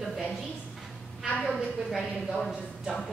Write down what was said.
The veggies, have your liquid ready to go and just dump